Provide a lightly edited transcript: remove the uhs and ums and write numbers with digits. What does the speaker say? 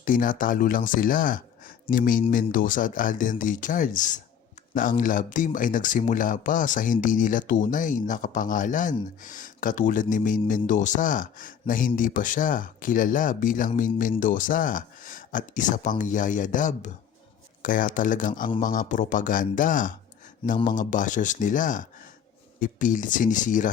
Tinatalo lang sila ni Maine Mendoza at Alden Richards na ang love team ay nagsimula pa sa hindi nila tunay na kapangalan, katulad ni Maine Mendoza na hindi pa siya kilala bilang Maine Mendoza at isa pang Yaya Dub. Kaya talagang ang mga propaganda ng mga bashers nila ipilit sinisira.